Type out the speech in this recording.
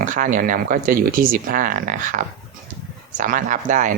ค่าเหนี่ยวนำก็จะอยู่ที่ 15 นะครับ สามารถอัพได้